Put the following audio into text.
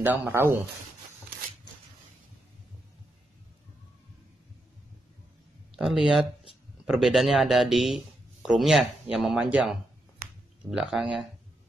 Meraung. Kita lihat perbedaannya ada di chrome-nya yang memanjang di belakangnya.